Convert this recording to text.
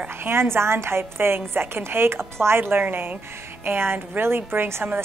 Hands-on type things that can take applied learning and really bring some of the